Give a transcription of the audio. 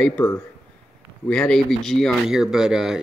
Viper. We had AVG on here, but